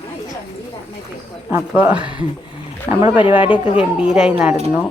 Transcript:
അപ്പോൾ നമ്മൾ പരിപാടിയൊക്കെ ഗംഭീരമായി നടന്നു.